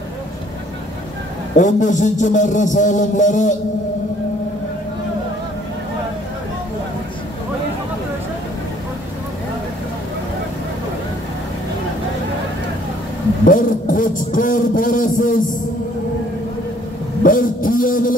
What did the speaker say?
15-marra solimlari. Bir qo'chqor borasiz, bir tuya.